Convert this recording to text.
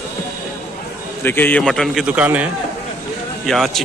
देखिए ये मटन की दुकान है, यहाँ।